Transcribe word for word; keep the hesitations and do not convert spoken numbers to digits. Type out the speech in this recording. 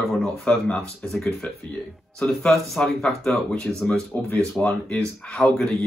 Whether or not Further Maths is a good fit for you. So the first deciding factor, which is the most obvious one, is how good are you